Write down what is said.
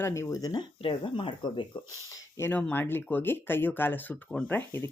ನೀವು ಇದನ್ನು ಪ್ರಯೋಗ ಮಾಡ್ಕೋಬೇಕು. ಏನೋ ಮಾಡಲಿಕ್ಕೆ ಹೋಗಿ ಕೈಯೋ ಕಾಲು ಸುಟ್ಕೊಂಡ್ರೆ ಇದಕ್ಕೆ.